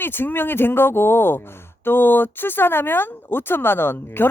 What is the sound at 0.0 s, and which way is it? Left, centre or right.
Speech, left.